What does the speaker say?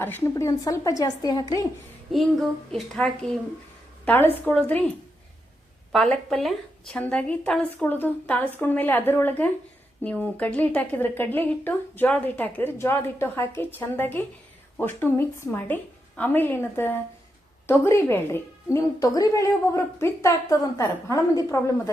ಅರಿಶಿನ ಪುಡಿ ಒಂದು ಸ್ವಲ್ಪ ಜಾಸ್ತಿ ಹಾಕ್ರಿ. ಇಂಗು ಇಷ್ಟು ಹಾಕಿ ತಾಳಸ್ಕೊಳ್ಳೋದ್ರಿ. ಪಾಲಕ್ ಪಲ್ಯ ಚೆಂದಾಗಿ ತಾಳಸ್ಕೊಳ್ಳೋದು. ತಾಳಸ್ಕೊಂಡ್ಮೇಲೆ ಅದರೊಳಗೆ ನೀವು ಕಡಲೆ ಹಿಟ್ಟು ಹಾಕಿದ್ರೆ ಕಡಲೆ ಹಿಟ್ಟು, ಜೋಳದ ಹಿಟ್ಟು ಹಾಕಿದ್ರೆ ಜೋಳದ ಹಿಟ್ಟು ಹಾಕಿ ಚೆಂದಾಗಿ ಅಷ್ಟು ಮಿಕ್ಸ್ ಮಾಡಿ. ಆಮೇಲೆ ಏನದ, ತೊಗರಿ ಬೇಳ್ರಿ. ನಿಮ್ಗೆ ತೊಗರಿ ಬೇಳೆ ಒಬ್ಬೊಬ್ರು ಪಿತ್ತ ಆಗ್ತದಂತಾರೆ, ಭಾಳ ಮಂದಿ ಪ್ರಾಬ್ಲಮ್ ಅದ.